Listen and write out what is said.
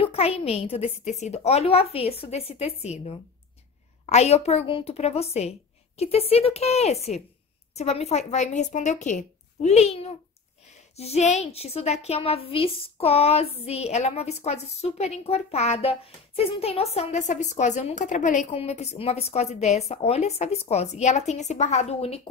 O caimento desse tecido, olha o avesso desse tecido. Aí eu pergunto pra você, que tecido que é esse? Você vai me responder o quê? Linho. Gente, isso daqui é uma viscose, ela é uma viscose super encorpada. Vocês não têm noção dessa viscose, eu nunca trabalhei com uma viscose dessa. Olha essa viscose. E ela tem esse barrado único.